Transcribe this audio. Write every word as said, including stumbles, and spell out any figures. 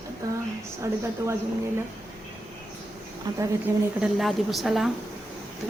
आता साडेसात वाजून गेलं. आता घेतले म्हणजे इकडे लादी पुसायला. तर.